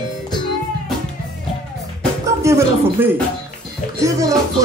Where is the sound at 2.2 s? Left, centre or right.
Centre.